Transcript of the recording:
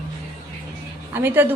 আমি তো।